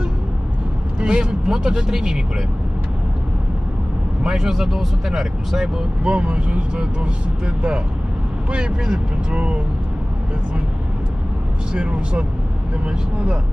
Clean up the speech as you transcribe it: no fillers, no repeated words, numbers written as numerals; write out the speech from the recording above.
Păi e motor de 3000, micule. Mai jos de 200 n-are cum să aibă. Bă, mai jos de 200, da. Păi e bine pentru serul ăsta de mașină, da.